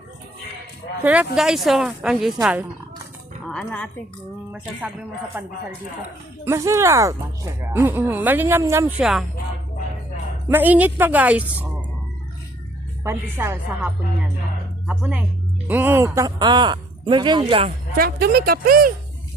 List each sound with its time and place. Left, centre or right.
1.0 s speech: centre
10.5 s speech: centre
13.1 s speech: centre
17.9 s a woman's voice: right